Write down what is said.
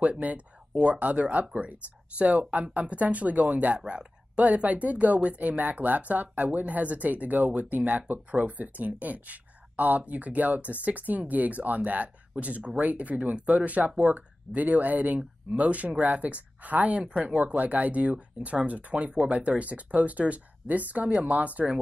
equipment or other upgrades. So I'm potentially going that route. But if I did go with a Mac laptop, I wouldn't hesitate to go with the MacBook Pro 15-inch. You could go up to 16 gigs on that, which is great if you're doing Photoshop work, video editing, motion graphics, high-end print work like I do in terms of 24 by 36 posters. This is going to be a monster and